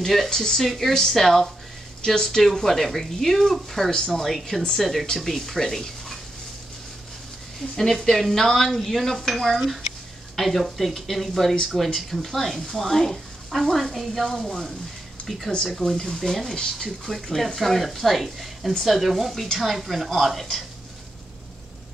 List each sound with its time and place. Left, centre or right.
0.0 s speech: centre
7.7 s speech: centre
16.5 s speech: centre
17.0 s speech: centre